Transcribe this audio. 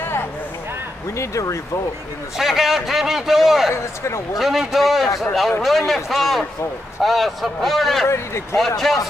We need to revolt in this Check out Jimmy Dore. Jimmy Dore is a wonderful supporter of just.